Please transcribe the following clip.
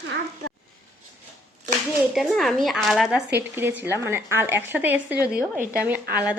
এই যে এটা না আমি আলাদা সেট কিনেছিলাম, মানে একসাথে এসছে যদিও, এটা আমি আলাদা।